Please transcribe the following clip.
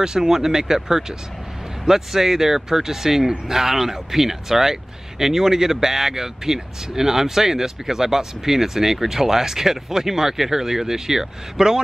Person wanting to make that purchase. Let's say they're purchasing, I don't know, peanuts, all right? And you want to get a bag of peanuts. And I'm saying this because I bought some peanuts in Anchorage, Alaska at a flea market earlier this year. But I want